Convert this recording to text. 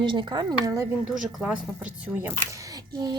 Ніжний камінь, але він дуже класно працює. І